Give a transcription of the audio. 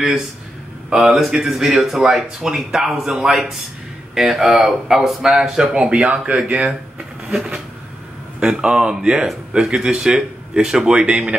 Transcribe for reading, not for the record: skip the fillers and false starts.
This, let's get this video to like 20,000 likes, and I will smash up on Bianca again. And yeah, let's get this shit. It's your boy Damien.